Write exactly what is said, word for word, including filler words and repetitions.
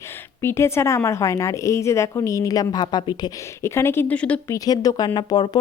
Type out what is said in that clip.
পিঠে ছাড়া আমার হয় না। আর এই যে দেখো নিয়ে নিলাম ভাপা পিঠে। এখানে কিন্তু শুধু পিঠের দোকান না, পরপর।